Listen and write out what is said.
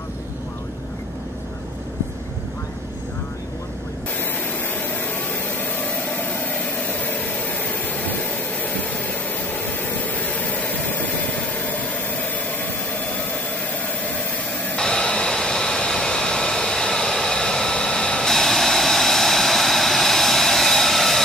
(no speech)